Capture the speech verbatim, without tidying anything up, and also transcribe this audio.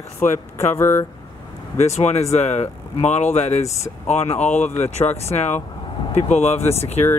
Flip cover. This one is a model that is on all of the trucks now. People love the security.